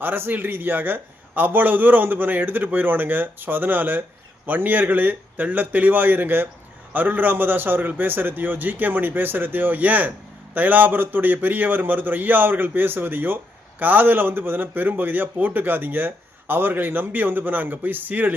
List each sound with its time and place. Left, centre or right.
0.0 s a man's voice: right